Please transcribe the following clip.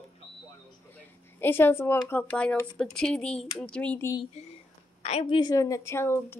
It shows the World Cup finals, but 2D and 3D. I be showing the channel.